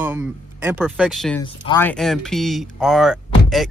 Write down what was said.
Imperfections, IMPRX.